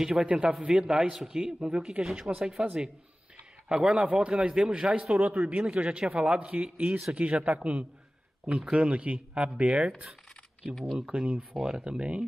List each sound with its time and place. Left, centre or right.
0.0 s a man's voice: centre
10.7 s speech: centre
11.0 s speech: centre